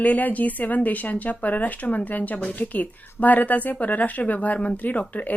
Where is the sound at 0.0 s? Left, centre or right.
Left.